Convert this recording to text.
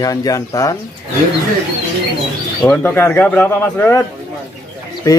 Jantan. Untuk harga berapa Mas Rud?